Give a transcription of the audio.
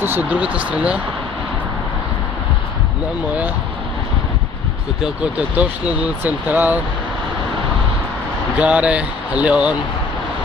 От другата страна на моя хотел, който е точно до Централ Гаре Леон.